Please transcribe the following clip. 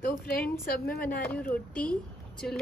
तो फ्रेंड्स अब मैं बना रही हूँ रोटी। चूल्हे।